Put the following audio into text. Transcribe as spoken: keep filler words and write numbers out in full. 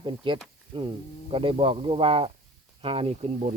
เป็นเจ็ดอืมก็ได้บอกอยู่ว่า ห้านี่ขึ้นบน